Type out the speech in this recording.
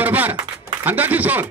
Barbara. And that is all.